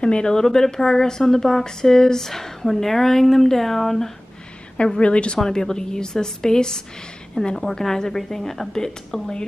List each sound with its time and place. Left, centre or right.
0.0 s speech: left
0.4 s speech: centre
5.0 s speech: left
5.4 s a woman's voice: centre